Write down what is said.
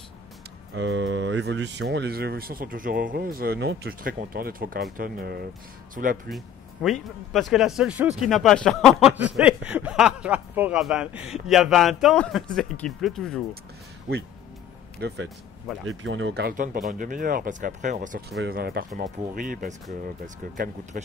Évolution, les évolutions sont toujours heureuses. Non, je suis très content d'être au Carlton sous la pluie. Oui, parce que la seule chose qui n'a pas changé par rapport à il y a 20 ans, c'est qu'il pleut toujours. Oui, de fait. Voilà. Et puis on est au Carlton pendant une demi-heure, parce qu'après on va se retrouver dans un appartement pourri, parce que Cannes coûte très